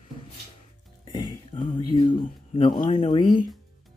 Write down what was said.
A, O, U, no I, no E.